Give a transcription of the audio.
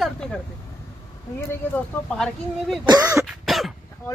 करते करते। तो ये देखिए दोस्तों, पार्किंग में भी।